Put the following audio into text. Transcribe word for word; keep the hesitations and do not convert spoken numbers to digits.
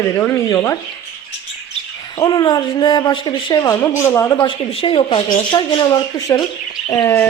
Veriyorum, yiyorlar. Onun haricinde başka bir şey var mı? Buralarda başka bir şey yok arkadaşlar. Genel olarak kuşların e,